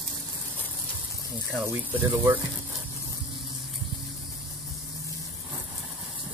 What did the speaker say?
It's kind of weak, but it'll work.